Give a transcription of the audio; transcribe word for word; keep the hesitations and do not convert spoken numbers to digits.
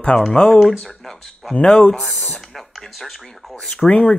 Power mode, Insert notes. Button. Notes, Five of eleven. Note. Insert screen recording. screen